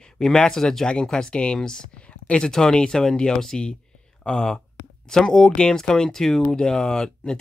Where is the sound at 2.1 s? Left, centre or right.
Left.